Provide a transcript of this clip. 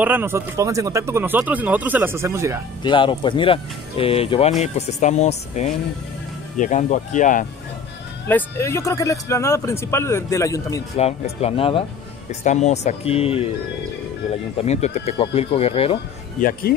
Nosotros, pónganse en contacto con nosotros y nosotros se las hacemos llegar. Claro, pues mira, Giovanni, pues estamos llegando aquí a... Yo creo que es la explanada principal del ayuntamiento. Claro, explanada. Estamos aquí del ayuntamiento de Tepecoacuilco, Guerrero, y aquí